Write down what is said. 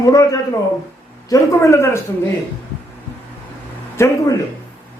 మూడో చేతిలో చెరుకు విల్లు ధరిస్తుంది. చెరుకు విల్లు.